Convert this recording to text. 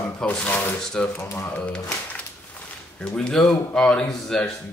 I'm posting all this stuff on my, here we go. Oh, these is actually